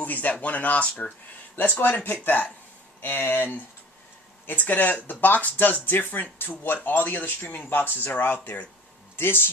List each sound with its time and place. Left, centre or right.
0.0 s speech: left